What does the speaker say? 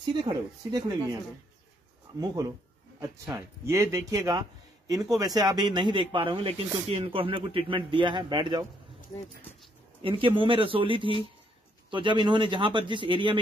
सीधे खड़े हो, सीधे खड़े हुए यहाँ पे, मुंह खोलो। अच्छा है, ये देखिएगा इनको, वैसे अभी नहीं देख पा रहे हूँ लेकिन क्योंकि इनको हमने कोई ट्रीटमेंट दिया है, बैठ जाओ। इनके मुंह में रसोली थी, तो जब इन्होंने जहां पर जिस एरिया में।